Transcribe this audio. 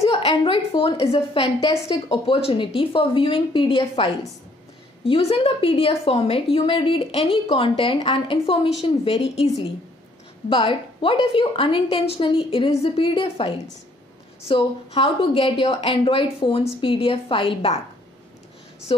Your Android phone is a fantastic opportunity for viewing PDF files. Using the PDF format, you may read any content and information very easily. But what if you unintentionally erase the PDF files? So, how to get your Android phone's PDF file back? So,